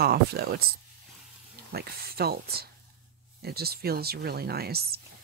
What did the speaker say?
Soft though, it's like felt. It just feels really nice.